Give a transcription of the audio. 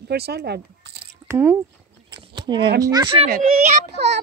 For salad. Yes. I'm using it.